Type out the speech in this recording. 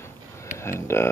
And